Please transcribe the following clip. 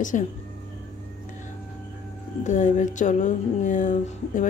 আছে। তো এবার চলো, এবার।